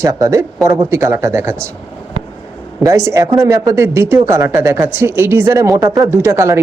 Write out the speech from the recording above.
আপনাদের পরবর্তী কালারটা দেখাচ্ছি। গাইস, এখন আমি আপনাদের দ্বিতীয় কালারটা দেখাচ্ছি। এই ডিজাইনে মোট আপনারা দুইটা কালারই।